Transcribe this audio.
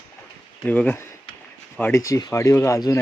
हे बघा फाडीची फाडी बघा अजून.